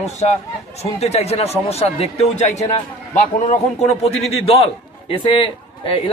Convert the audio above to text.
সমস্যা শুনতে চাইছে না, সমস্যা দেখতেও চাইছে না, বা কোনো রকম কোনো প্রতিনিধি দল এসে।